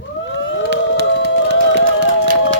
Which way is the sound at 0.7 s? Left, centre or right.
Right.